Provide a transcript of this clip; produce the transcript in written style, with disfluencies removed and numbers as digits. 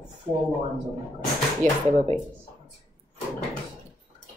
Four lines on that graph. Yes, there will be.